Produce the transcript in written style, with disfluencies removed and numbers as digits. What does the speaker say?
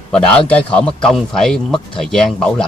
Và đỡ cái khỏi mất công phải mất thời gian bảo lãnh.